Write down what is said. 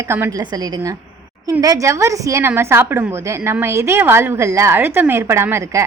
கமெண்ட்ல சொல்லிடுங்க. இந்த ஜவ்வரிசியை நம்ம சாப்பிடும்போது நம்ம இதய வால்வுகளில் அழுத்தம் ஏற்படாமல் இருக்க